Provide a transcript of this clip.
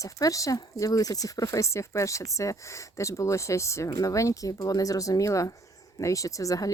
Вперше, з'явилися ці професії вперше. Це теж було щось новеньке, було незрозуміло, навіщо це взагалі.